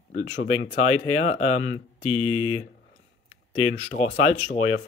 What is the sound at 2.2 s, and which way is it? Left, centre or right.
Speech, left.